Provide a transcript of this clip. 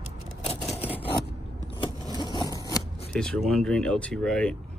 In case you're wondering, LT Wright.